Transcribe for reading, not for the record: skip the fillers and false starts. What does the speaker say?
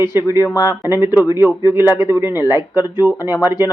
છે વિડીયોમાં. અને મિત્રો, વિડીયો ઉપયોગી લાગે તો વિડીયોને લાઇક કરજો અને અમારી ચેનલ.